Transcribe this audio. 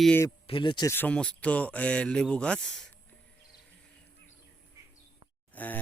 ফেলেছে সমস্ত লেবু গাছ।